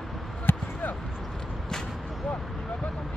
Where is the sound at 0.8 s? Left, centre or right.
Left.